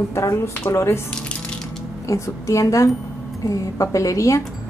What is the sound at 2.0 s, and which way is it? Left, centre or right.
Speech, left.